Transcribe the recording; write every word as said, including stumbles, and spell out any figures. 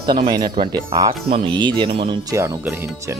నూతనమైనటువంటి ఆత్మను ఈ దినము నుంచి అనుగ్రహించండి.